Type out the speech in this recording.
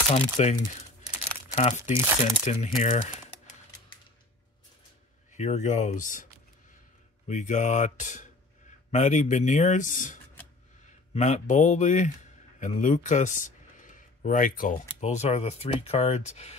Something half decent in here. Here goes. We got Matty Beniers, Matt Boldy, and Lucas Reichel. Those are the three cards.